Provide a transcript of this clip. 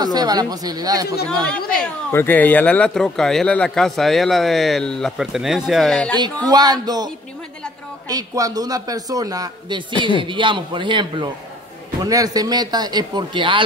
No se va la posibilidad, porque no. Porque ella es la de la troca, ella es la de la casa, ella es la de las pertenencias. Y cuando Mi primo es de la troca. Y cuando una persona decide, digamos, por ejemplo, ponerse meta, es porque algo.